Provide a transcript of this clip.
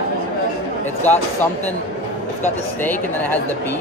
It's got something, it's got the steak and then it has the beef.